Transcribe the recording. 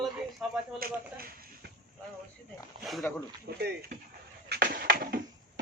সব আছে বলে বাচ্চা। সুবিধা করুন।